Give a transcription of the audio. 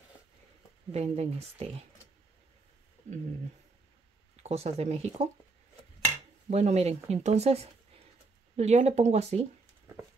Venden cosas de México. Bueno, miren, entonces yo le pongo así.